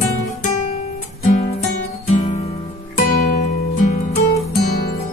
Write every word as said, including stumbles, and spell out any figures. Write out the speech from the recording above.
(no speech)